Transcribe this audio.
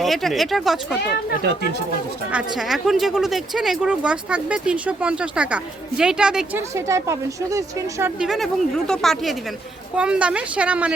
এটার গজ কত? এটা 350 টাকা। আচ্ছা, এখন যেগুলো দেখছেন এগুলো গজ থাকবে 350 টাকা। যেটা দেখছেন সেটাই পাবেন, শুধু স্ক্রিনশট দিবেন এবং দ্রুত পাঠিয়ে দিবেন। কম দামে সেরা মানের।